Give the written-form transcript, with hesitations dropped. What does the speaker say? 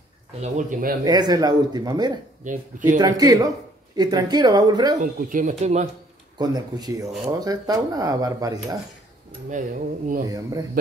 Es la última, ya, esa es la última, mira. Y tranquilo, va Wilfredo. Con cuchillo me estoy más. Con el cuchillo está una barbaridad. Medio, uno. Sí, hombre.